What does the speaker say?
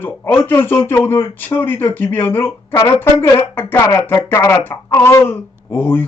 어쩔 수 없죠. 오늘 치어리더 김혜연으로 갈아탄 거야. 아, 갈아타, 갈아타. 아우. 오,